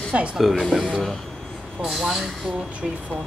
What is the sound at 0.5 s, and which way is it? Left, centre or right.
Speech, centre.